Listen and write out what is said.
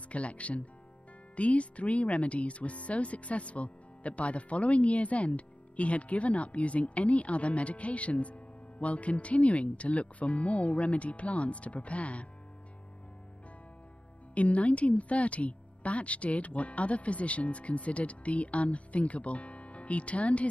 Collection. These three remedies were so successful that by the following year's end, he had given up using any other medications while continuing to look for more remedy plants to prepare. In 1930, Batch did what other physicians considered the unthinkable. He turned his